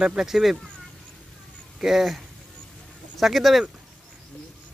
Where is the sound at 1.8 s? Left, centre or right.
Centre.